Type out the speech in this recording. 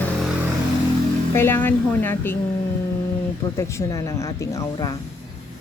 Kailangan ho nating proteksyonan ang ating aura.